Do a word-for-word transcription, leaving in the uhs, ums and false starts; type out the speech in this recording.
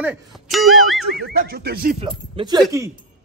Tu oses, tu répètes, je te gifle. Mais tu es qui?